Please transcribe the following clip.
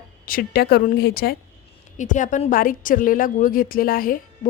शिट्ट्या करून घ्यायच्या आहेत. इथे आपण बारीक चिरलेला गूळ घेतलेला आहे.